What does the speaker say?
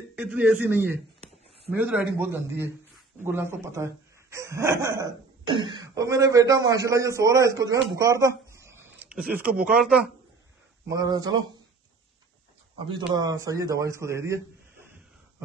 इतनी ऐसी नहीं है। मेरी तो राइटिंग बहुत गंदी है, गुलनाज को पता है। और मेरे बेटा माशाल्लाह ये सो रहा है, इसको जो है बुखार था, इसको बुखार था, मगर चलो अभी थोड़ा सही है, दवाई इसको दे दी है।